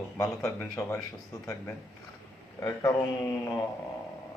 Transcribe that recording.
ভালো থাকবেন সবাই, সুস্থ থাকবেন। কারণ।